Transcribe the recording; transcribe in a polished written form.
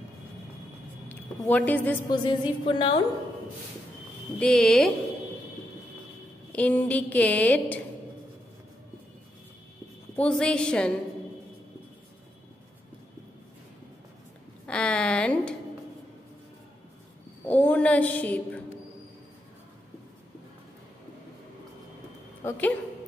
What is this possessive pronoun? They indicate possession and ownership. Okay.